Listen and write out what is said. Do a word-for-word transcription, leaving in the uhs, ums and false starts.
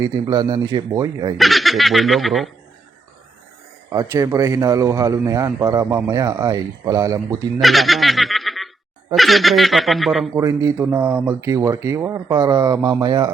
Timpla na ni Chef Boy, ay Chef Boy Logro. At syempre hinalo-halo na yan para mamaya ay palalambutin na lamang. At syempre papambarang ko rin dito na magkiwar-kiwar para mamaya.